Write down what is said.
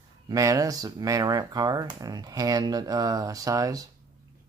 Mana, is a mana ramp card, and hand size.